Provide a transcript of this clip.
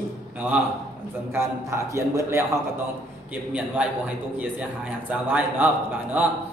ເນາະ. ສຳຄັນ ຖ້າຂຽນເບິດແລ້ວ ເຮົາກໍຕ້ອງເກັບມ້ຽນໄວ້ ບໍ່ໃຫ້ຕົກເຮ່ຍເສຍຫາຍ ຮັກສາໄວ້ເນາະ ເພິ່ນວ່າເນາະ.